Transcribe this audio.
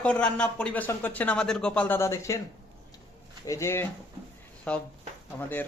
এখন রান্না পরিবেশন করছেন আমাদের গোপাল দাদা, দেখছেন এই যে সব আমাদের।